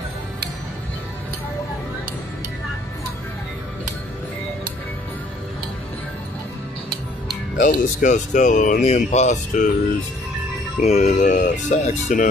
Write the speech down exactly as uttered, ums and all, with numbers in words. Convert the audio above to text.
Elvis Costello and the Imposters with uh, Saxon.